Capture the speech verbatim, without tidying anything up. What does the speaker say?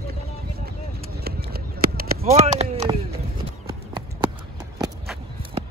Hold.